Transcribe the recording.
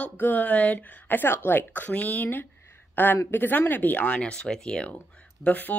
Good. I felt like clean, because I'm going to be honest with you. Before